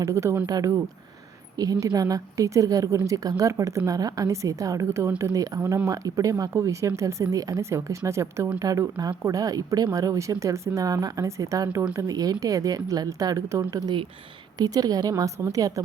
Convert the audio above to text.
అడుగుతూ ఉంటాడు. ఏంటి నాన్న, టీచర్ గారి గురించి కంగారు పడుతున్నారా అని సీత అడుగుతూ ఉంటుంది. అవునమ్మా, ఇప్పుడే మాకు విషయం తెలిసింది అని శివకృష్ణ చెప్తూ ఉంటాడు. నాకు కూడా ఇప్పుడే మరో విషయం తెలిసింది నాన్న అని సీత అంటూ ఉంటుంది. ఏంటి అది అని లలిత అడుగుతూ ఉంటుంది. టీచర్ గారే మా సుమతి అత్తమ్మ.